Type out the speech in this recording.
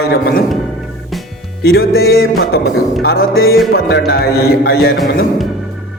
1001. 27 19 67 12 5001.